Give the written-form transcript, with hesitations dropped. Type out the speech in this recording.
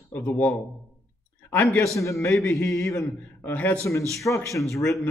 of the wall. I'm guessing that maybe he even had some instructions written.